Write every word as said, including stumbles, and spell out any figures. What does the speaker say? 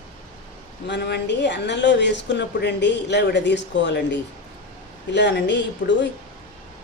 మనమండి అన్నంలో వేసుకున్నప్పుడు అండి ఇలా విడదీసుకోవాలండి. ఇలానండి. ఇప్పుడు.